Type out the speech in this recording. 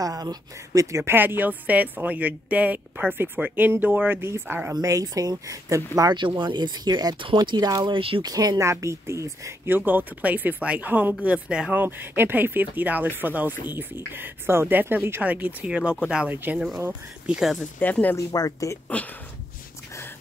with your patio sets on your deck, perfect for indoor. These are amazing. The larger one is here at $20. You cannot beat these. You'll go to places like Home Goods and at Home and pay $50 for those easy. So definitely try to get to your local Dollar General because it's definitely worth it.